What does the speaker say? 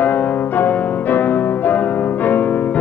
(no speech)